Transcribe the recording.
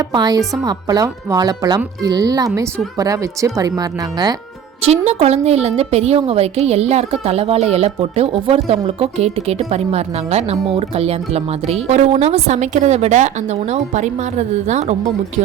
பாயசம், அப்பளம், வாழைப்பழம் எல்லாமே சூப்பராக வச்சு பரிமாறினாங்க. சின்ன குழந்தையிலேருந்து பெரியவங்க வரைக்கும் எல்லாருக்கும் தலைவாழை இலை போட்டு ஒவ்வொருத்தவங்களுக்கும் கேட்டு கேட்டு பரிமாறினாங்க. நம்ம ஊர் கல்யாணத்தில் மாதிரி. ஒரு உணவு சமைக்கிறதை விட அந்த உணவு பரிமாறுறது தான் ரொம்ப முக்கியம்.